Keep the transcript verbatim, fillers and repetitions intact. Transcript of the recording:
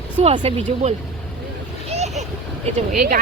શું હશે બીજું, બોલ. એ જો એ.